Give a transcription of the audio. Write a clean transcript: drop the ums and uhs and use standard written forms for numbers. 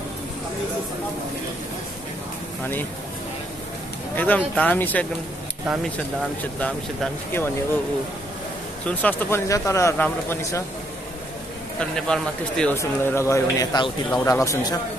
अनि एकदम दामी छ, एकदम दामी छ, दामी छ, दामी छ, दामी छ। के भन्ने, ऊ सुन सस्तो पनि छ तर राम्रो पनि छ। तर नेपालमा त्यस्तै हो, सुन लिएर गयो भने यताउति लौडा लसुन छ।